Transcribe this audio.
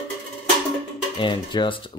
And just